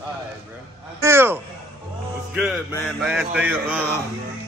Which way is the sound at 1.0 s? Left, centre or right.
Centre.